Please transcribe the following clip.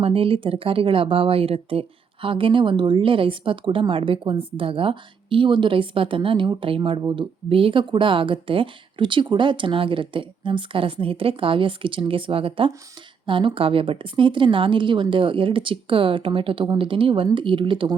ಮನೆಯಲ್ಲಿ ತರಕಾರಿಗಳ ಅಭಾವ ಇರುತ್ತೆ. ಹಾಗೆಯೇ ಒಂದು ಒಳ್ಳೆ ರೈಸ್ ಬಾತ್ ಕೂಡ ಮಾಡಬೇಕು ಅನಿಸಿದಾಗ ಈ ಒಂದು ರೈಸ್ ಬಾತನ್ನು ನೀವು ಟ್ರೈ ಮಾಡ್ಬೋದು. ಬೇಗ ಕೂಡ ಆಗುತ್ತೆ, ರುಚಿ ಕೂಡ ಚೆನ್ನಾಗಿರುತ್ತೆ. ನಮಸ್ಕಾರ ಸ್ನೇಹಿತರೆ, ಕಾವ್ಯಾಸ್ ಕಿಚನ್ಗೆ ಸ್ವಾಗತ. ನಾನು ಕಾವ್ಯ ಭಟ್. ಸ್ನೇಹಿತರೆ, ನಾನಿಲ್ಲಿ ಒಂದು 2 ಚಿಕ್ಕ ಟೊಮೆಟೊ ತೊಗೊಂಡಿದ್ದೀನಿ, ಒಂದು ಈರುಳ್ಳಿ.